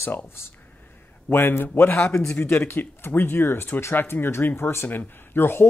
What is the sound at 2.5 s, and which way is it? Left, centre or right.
Speech, left.